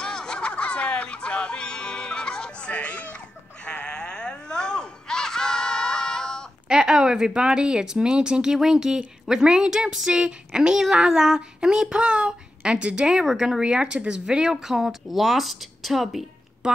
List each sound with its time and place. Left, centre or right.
0.0 s music: centre
3.6 s a sound: left
6.7 s speech: centre